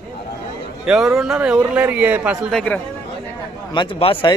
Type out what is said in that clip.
ఎవరు ఉన్నారు? ఎవరు లేరు ఏ పసల దగ్గర. మంచి బాగా సైజ్.